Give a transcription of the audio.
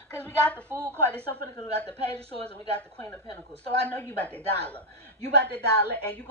Because we got the Fool card. It's so funny because we got the Page of Swords and we got the Queen of Pentacles. So I know you about the dollar. You about the dollar, and you.